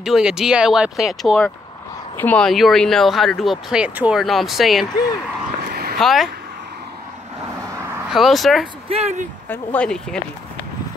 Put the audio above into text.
Doing a DIY plant tour. Come on, you already know how to do a plant tour, know what I'm saying? Hi? Hello, sir? Some candy. I don't want any candy.